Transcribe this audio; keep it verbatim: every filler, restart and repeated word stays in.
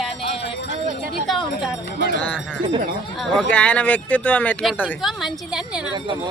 అనే ఇదితో ఉంటారు. ఆహా. ఓకే, ఆయన వ్యక్తిత్వం ఎట్లుంటది? వ్యక్తిత్వం మంచిదని నేను అనుకుంటున్నాను.